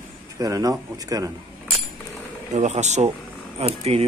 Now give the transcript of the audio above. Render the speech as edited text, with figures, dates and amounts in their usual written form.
تكال هنا وتكال هنا. دابا خاصو هاد ال pignon.